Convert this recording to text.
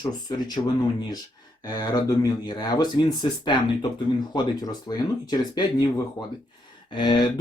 Речовину, ніж Ридоміл і Ревус. Він системний, тобто він входить в рослину і через 5 днів виходить.